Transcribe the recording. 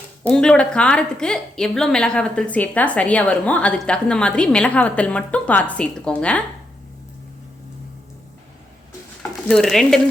உங்களோட காரத்துக்கு எவ்வளோ மிளகா வத்தல் சேர்த்தா சரியாக வருமோ அதுக்கு தகுந்த மாதிரி மிளகா வத்தல் மட்டும் பார்த்து சேர்த்துக்கோங்க. இது ஒரு 2